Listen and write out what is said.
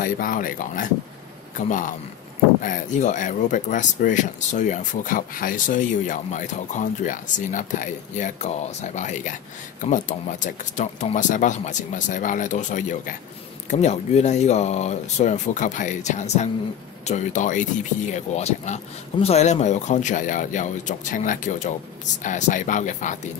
細胞嚟講咧，咁啊呢個 aerobic respiration 需氧呼吸係需要有 mitochondria 線粒體呢一個細胞器嘅。咁啊動物細胞同埋植物細胞咧都需要嘅。咁由於咧呢個需氧呼吸係產生最多 ATP 嘅過程啦，咁所以咧 mitochondria 又俗稱咧叫做細胞嘅發電。